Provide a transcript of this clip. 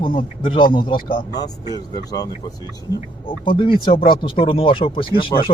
Воно державного зразка. У нас теж державне посвідчення. Подивіться обратну сторону вашого посвідчення, що